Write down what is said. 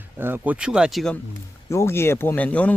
고추가 지금 여기에 보면 요런.